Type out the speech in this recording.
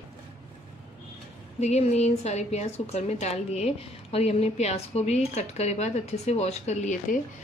देखिए हमने इन सारे प्याज कुकर में डाल दिए और ये हमने प्याज को भी कट करे बाद अच्छे से वॉश कर लिए थे।